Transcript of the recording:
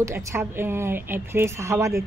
अच्छा फ्रेश हवा।